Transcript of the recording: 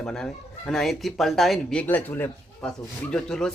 બનાવે અને અહીંથી પલટાવીને વેગલા ચૂલે પાછું બીજો ચૂલો.